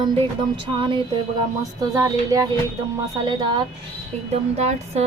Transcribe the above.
एकदम छान येतोय बघा, मस्त झालेले आहे, एकदम मसालेदार, एकदम दाटसर.